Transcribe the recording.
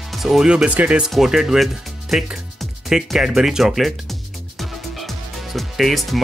So Oreo biscuit is coated with thick, thick Cadbury chocolate. So taste.